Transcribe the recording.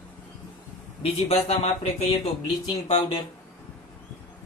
બીજી ભાષામાં આપણે કહીએ તો બ્લીચિંગ પાવડર.